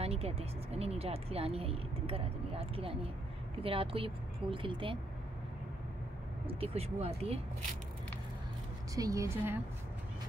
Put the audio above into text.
रानी कहते हैं इसको। नहीं नहीं, रात की रानी है ये, दिन का राजा नहीं, रात की रानी है, क्योंकि रात को ये फूल खिलते हैं, उनकी खुशबू आती है। अच्छा, ये जो है।